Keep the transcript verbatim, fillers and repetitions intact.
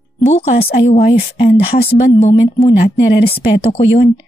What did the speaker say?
Bukas ay wife and husband moment muna at nirerespeto ko yun.